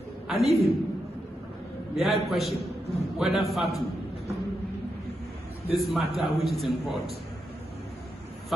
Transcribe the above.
And even, may I question whether Fatu, this matter which is in court,